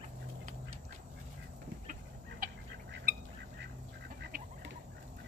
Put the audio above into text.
(no speech)